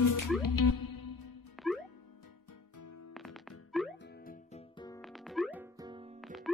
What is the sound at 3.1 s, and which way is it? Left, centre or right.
Music, centre.